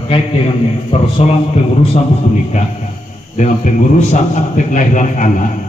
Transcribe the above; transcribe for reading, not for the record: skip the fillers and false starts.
Terkait dengan persoalan pengurusan buku nikah dengan pengurusan akte kelahiran anak.